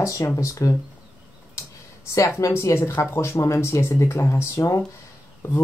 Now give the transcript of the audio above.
Parce que, certes, même s'il y a ce rapprochement, même s'il y a cette déclaration, vos